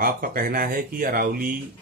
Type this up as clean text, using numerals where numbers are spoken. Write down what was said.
आपका कहना है कि अरावली।